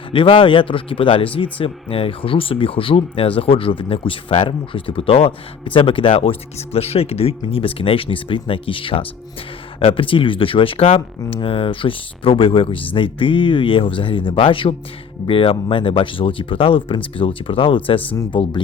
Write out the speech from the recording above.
Ліваю я трошки подалі звідси, хожу собі, хожу, заходжу на якусь ферму, щось типу того, під себе кидаю ось такі сплеші, які дають мені безкінечний спринт на якийсь час. Прицілююсь до чувачка, щось спробую його якось знайти, я його взагалі не бачу. Біля мене бачу золоті портали, в принципі, золоті портали — це символ.